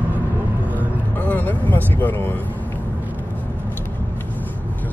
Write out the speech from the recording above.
Let me put my seatbelt on.